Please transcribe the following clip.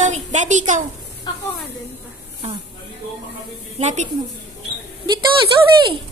Zoe, Daddy, ikaw. Ako nga din pa. Ah. Lapit mo. Dito, Zoe!